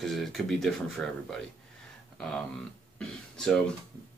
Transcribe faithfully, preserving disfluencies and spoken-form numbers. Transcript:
it could be different for everybody. Um, so.